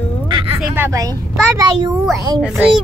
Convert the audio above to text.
Say bye-bye. Bye-bye you and see.